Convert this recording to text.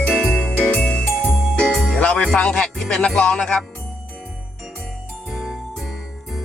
เดี๋ยวเราไปฟัง track ที่เป็นนักร้องนะครับ